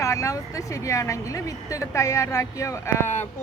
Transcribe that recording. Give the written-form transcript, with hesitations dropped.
കാലാവസ്ഥ ശരിയാണെങ്കിൽ വിത്ത് തയ്യാറാക്കിയ.